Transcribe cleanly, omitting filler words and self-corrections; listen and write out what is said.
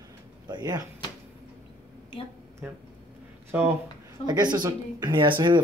But yeah. Yep. Yep. So I guess this will, yeah. So Haley.